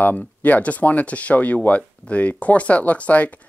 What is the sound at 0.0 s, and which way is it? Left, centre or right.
Speech, left.